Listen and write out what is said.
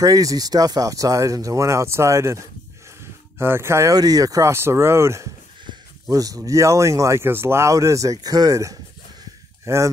Crazy stuff outside, and I went outside and a coyote across the road was yelling like as loud as it could. And